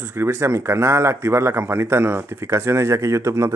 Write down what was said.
Suscribirse a mi canal, activar la campanita de notificaciones, ya que YouTube no te